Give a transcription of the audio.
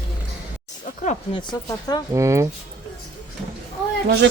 Okropny, co tata? Może